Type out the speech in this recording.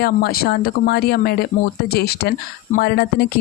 അമ്മ ശാന്തകുമാരി അമ്മയുടെ മൂത്ത ജ്യേഷ്ഠൻ മരണത്തിന്.